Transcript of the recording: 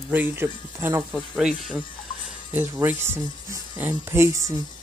Rage of panel frustration is racing and pacing.